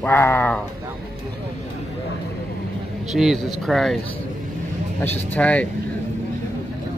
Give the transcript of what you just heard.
Wow. Jesus Christ. That's just tight.